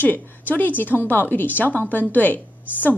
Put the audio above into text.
就立即通报玉里消防分队送。